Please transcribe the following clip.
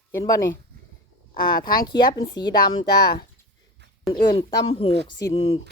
เห็นบ่นี่ ทางเคี้ยเป็นสีดำจ้า เอิ้นตำหูกสิน